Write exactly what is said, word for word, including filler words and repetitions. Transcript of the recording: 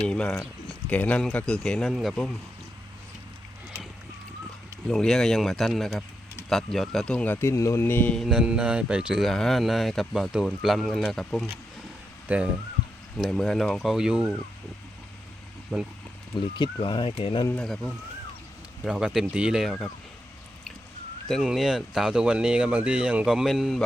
มีมาแก่นั่นก็คือแก่นั่นครับผม โรงเรียนก็ยังมาทันนะครับ ตัดยอดกระตุ้งกระติ้นนู่นนี่นั่นนายไปเสือหานายกับบ่าวตูนปล้ำกันนะครับผม แต่ ในเมื่อน้องเขาอยู่ มันลิคิดไว้แค่นั้นนะครับผม เราก็เต็มที่แล้วครับ ซึ่งเนี่ยตาวทุกวันนี้ก็บางที่ยังคอมเมนต์